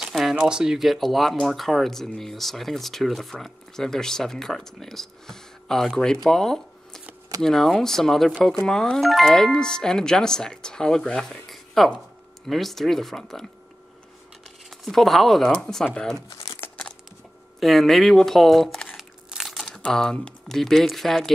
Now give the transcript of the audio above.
And also you get a lot more cards in these, so I think it's 2 to the front. I think there's 7 cards in these. Great Ball, you know, some other Pokemon, eggs, and a Genesect, holographic. Oh, maybe it's 3 to the front then. We pulled a holo though, that's not bad. And maybe we'll pull the big fat